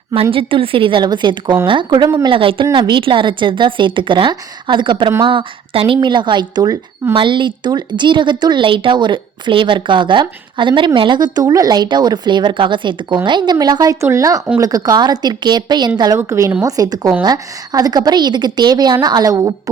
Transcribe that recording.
மஞ்சத்தூள் சிறிதளவு சேர்த்துக்கோங்க. குழம்பு மிளகாய்த்தூள் நான் வீட்டில் அரைச்சது தான் சேர்த்துக்கிறேன். அதுக்கப்புறமா தனி மிளகாய்த்தூள், மல்லித்தூள், ஜீரகத்தூள் லைட்டாக ஒரு ஃப்ளேவருக்காக, அது மாதிரி மிளகுத்தூள் லைட்டாக ஒரு ஃப்ளேவருக்காக சேர்த்துக்கோங்க. இந்த மிளகாய்த்தூள்லாம் உங்களுக்கு காரத்திற்கேற்ப எந்த அளவுக்கு வேணுமோ சேர்த்துக்கோங்க. அதுக்கப்புறம் இதுக்கு தேவையான அளவு உப்பு.